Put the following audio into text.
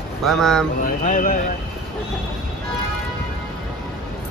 Bye ma'am. Bye bye.